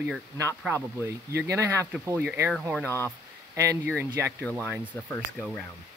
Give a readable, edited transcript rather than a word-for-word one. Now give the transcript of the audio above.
Not probably, you're gonna have to pull your air horn off and your injector lines the first go round.